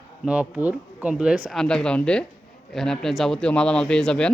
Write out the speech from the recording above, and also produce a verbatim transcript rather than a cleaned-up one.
Nawabpur complex আন্ডারগ্রাউন্ডে। এখানে আপনি যাবতীয় মালামাল পেয়ে যাবেন।